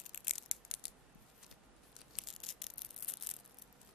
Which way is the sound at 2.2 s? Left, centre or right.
Left.